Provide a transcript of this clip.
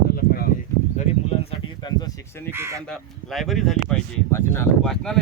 झालं पाहिजे. गरीब मुलांसाठी त्यांचं शैक्षणिक एखादा लायब्ररी झाली पाहिजे. वाचनालय. वाचनालय.